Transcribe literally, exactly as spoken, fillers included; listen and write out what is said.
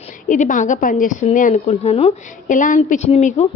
ఇది బాగా పనిచేస్తుంది అనుకుంటున్నాను. ఎలా అనిపించింది మీకు?